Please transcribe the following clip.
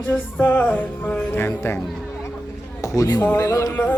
งานแต่งคุณ